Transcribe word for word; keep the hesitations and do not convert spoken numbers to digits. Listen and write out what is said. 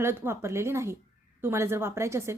हळद वापरलेली नाही. तुम्हाला जर वापरायची असेल.